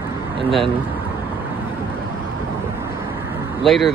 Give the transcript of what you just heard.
And then later